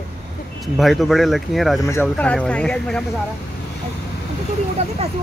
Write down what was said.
भाई तो बड़े लकी हैं, राजमा चावल खाने वाले हैं। मजा मजा आ रहा है। थोड़ी।